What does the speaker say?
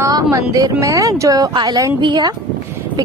मंदिर में जो आइलैंड भी है।